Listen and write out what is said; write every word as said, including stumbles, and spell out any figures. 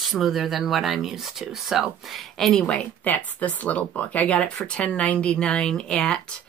Smoother than what I'm used to. So anyway, that's this little book. I got it for ten ninety-nine at